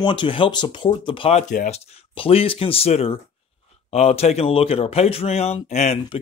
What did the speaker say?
Want to help support the podcast, please consider taking a look at our Patreon and